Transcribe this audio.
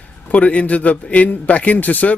Put it back into service.